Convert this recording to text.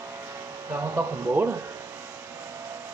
Sao nó to khủng bố này.